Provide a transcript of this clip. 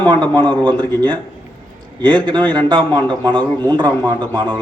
ஆண்டு மாணவர்கள் வந்திருக்கீங்க. ஏற்கனவே இரண்டாம் ஆண்டு மாணவர்கள், மூன்றாம் ஆண்டு மாணவர்கள்.